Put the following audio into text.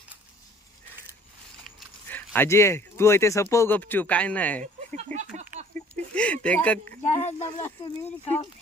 आजी, तू इथे सपव गपचूप, काय नाही त्यांका. तुम्ही.